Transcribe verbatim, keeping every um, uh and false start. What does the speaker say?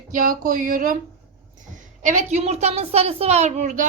Yağ koyuyorum. Evet, yumurtamın sarısı var burada.